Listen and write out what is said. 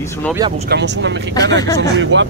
Y su novia, buscamos una mexicana que son muy guapas.